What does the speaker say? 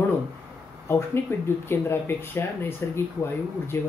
म्हणून औष्णिक विद्युत केंद्रापेक्षा नैसर्गिक वायू ऊर्जेवर.